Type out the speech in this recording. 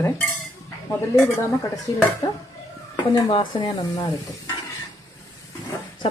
முதல்ல விடாமல் கடைசியில் விட்டால் கொஞ்சம் வாசனையாக நல்லா இருக்கும்.